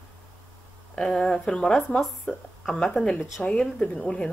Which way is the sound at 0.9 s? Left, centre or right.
Centre.